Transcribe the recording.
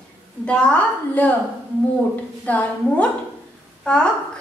दाल मोट, दालमोट। अख।